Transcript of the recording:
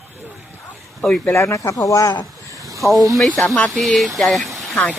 ตุยไปแล้วนะคะ เพราะว่าเขาไม่สามารถที่จะห่าง